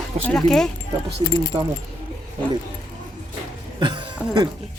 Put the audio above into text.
Tapos Ang laki. Tapos ibinta mo ulit. Ang laki.